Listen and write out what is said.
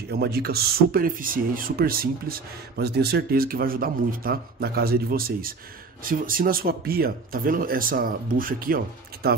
É uma dica super eficiente, super simples, mas eu tenho certeza que vai ajudar muito, tá? Na casa de vocês. Se na sua pia, tá vendo essa bucha aqui, ó, que tá